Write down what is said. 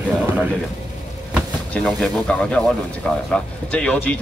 来这个，尽量这无共啊，叫我论一个来，这油鸡。